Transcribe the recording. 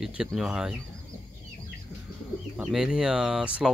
វាចិត្តញាស់ហើយបាទមេនេះស្លូ។